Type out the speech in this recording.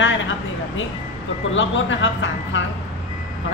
ได้นะครับนี่แบบนี้กดปลดล็อกรถนะครับ3 ครั้ง